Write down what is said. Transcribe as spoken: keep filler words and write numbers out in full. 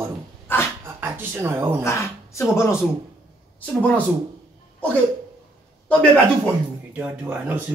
Ah, I, I just know your own. Ah, see for balance o. See for balance o. Okay. No be I do for you. You don't do. I know say.